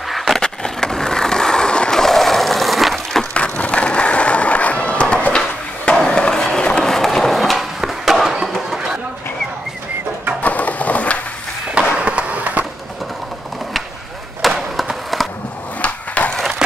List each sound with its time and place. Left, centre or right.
0.1 s skateboard: centre
0.4 s skateboard: centre
3.3 s skateboard: left; by 7.6 s centre
7.8 s a sound: centre
10.4 s crushing: left
11.7 s skateboard: right
14.4 s skateboard: centre
16.2 s a sound: left